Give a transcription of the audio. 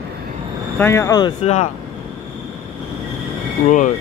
3月24号。